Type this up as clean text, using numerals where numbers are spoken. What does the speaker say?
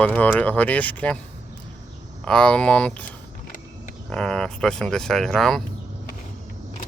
От горішки. Almond 170 грам.